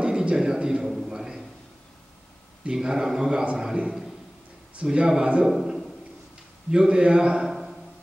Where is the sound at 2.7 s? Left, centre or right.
Centre.